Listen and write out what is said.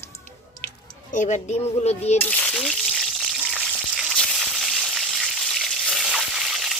এবার ডিমগুলো দিয়ে দিচ্ছি।